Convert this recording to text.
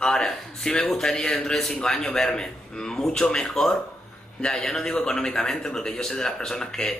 Ahora, sí me gustaría dentro de 5 años verme mucho mejor, ya no digo económicamente, porque yo soy de las personas que